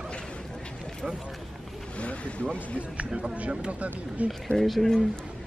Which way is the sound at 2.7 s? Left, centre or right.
Right.